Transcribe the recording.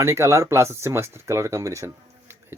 রানি colour plus হচ্ছে mustard colour combination.